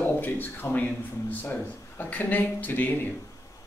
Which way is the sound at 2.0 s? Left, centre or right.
Left.